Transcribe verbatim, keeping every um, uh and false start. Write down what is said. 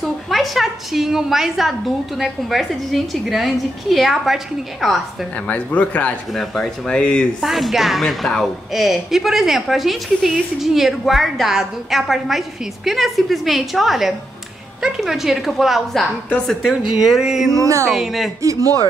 Mais chatinho, mais adulto, né? Conversa de gente grande, que é a parte que ninguém gosta. É mais burocrático, né? A parte mais Pagar. Documental. É. E, por exemplo, a gente que tem esse dinheiro guardado é a parte mais difícil. Porque não é simplesmente, olha, tá aqui meu dinheiro que eu vou lá usar. Então você tem o dinheiro e não, não tem, né? E, amor,